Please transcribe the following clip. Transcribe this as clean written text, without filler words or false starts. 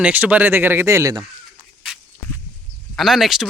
Next బర్రె దగ్గరకి అయితే వెళ్ళేద్దాం అన్న. నెక్స్ట్.